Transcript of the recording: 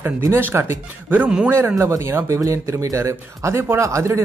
தினேஷ் கார்த்திக் வெறும் 3 ரன்ல பாத்தீங்கன்னா பெவிலியன் திரும்பிட்டாரு. அதே போல அதிரடி.